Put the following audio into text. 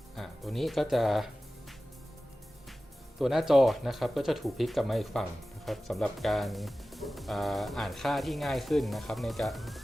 ตัวนี้ก็จะ ตัวหน้าจอนะครับก็จะถูกพลิกกลับมาอีกฝั่งนะครับสำหรับการ อ่านค่าที่ง่ายขึ้นนะครับในการ